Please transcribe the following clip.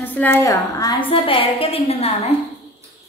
മനസ്സിലായോ? ആൻസ പേരക്ക തിന്നുന്നതാണ്.